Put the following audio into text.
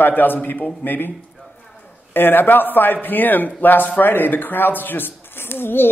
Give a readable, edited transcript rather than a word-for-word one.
5,000 people, maybe. And about 5 p.m. last Friday, the crowds just